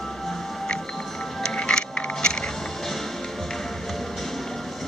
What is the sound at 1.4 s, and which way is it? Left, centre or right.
Music, left.